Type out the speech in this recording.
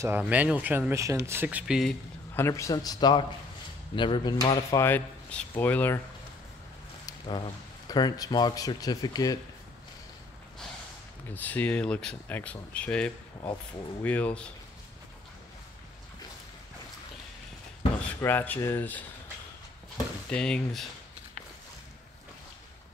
Manual transmission, 6-speed, 100% stock, never been modified, spoiler, current smog certificate. You can see it looks in excellent shape, all four wheels, no scratches, no dings.